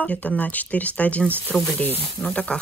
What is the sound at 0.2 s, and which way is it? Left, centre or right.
Speech, left.